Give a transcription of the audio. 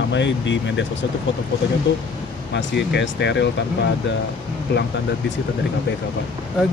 Ramai di media sosial tuh foto-fotonya tuh masih kayak steril tanpa ada pelang tanda disita dari KPK, Pak.